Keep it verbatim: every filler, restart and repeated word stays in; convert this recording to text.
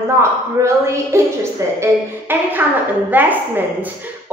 Not really interested in any kind of investment.